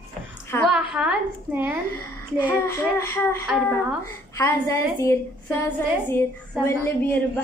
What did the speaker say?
1 2 3 4. حزازير فزازير واللي بيربح.